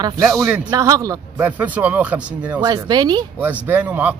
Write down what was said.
لا قول انت. لا هغلط. ب 2750 جنيه يا أستاذ. واسباني. واسباني ومعاه.